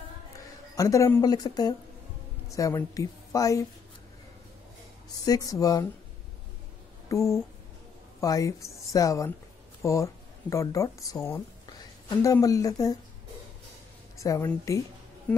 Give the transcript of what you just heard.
Another number लिख सकते हैं 75 6 1 2 5 7 4 dot dot so on. Another number ले लेते हैं 79।